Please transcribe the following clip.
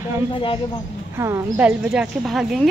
हम बजा के भागेंगे। हाँ, बेल बजा के भागेंगे।